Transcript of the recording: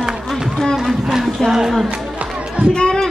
Ahsan, ahsan, Masya Allah. Sekarang.